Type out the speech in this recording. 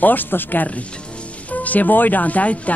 Ostoskärryt. Se voidaan täyttää.